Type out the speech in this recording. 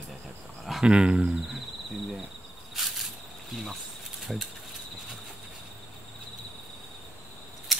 たいタイプだから、うん。全然切ります。はい。